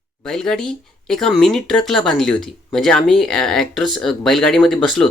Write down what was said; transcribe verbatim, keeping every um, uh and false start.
बैलगाडी एका मिनी ट्रकला बांधली होती. म्हणजे आम्ही ॲक्टर्स बैलगाडीमध्ये बसलो.